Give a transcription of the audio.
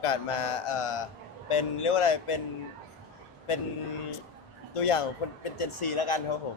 กาสมาเป็นเรียกว่าอะไรเป็นตัวอย่างของคนเป็น Gen Z แล้วกันครับผม